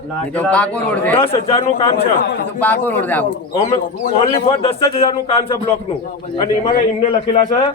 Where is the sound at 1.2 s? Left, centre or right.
Left.